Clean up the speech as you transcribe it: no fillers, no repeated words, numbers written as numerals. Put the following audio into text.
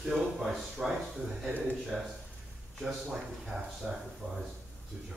Killed by strikes to the head and chest, just like the calf sacrificed to Jehovah.